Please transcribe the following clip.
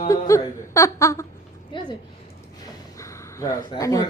ঠিক আছে। ব্যাস।